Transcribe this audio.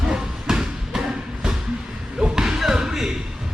옆구리잖아, 옆구리.